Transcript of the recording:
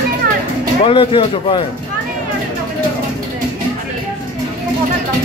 빨래 해야죠, 빨래.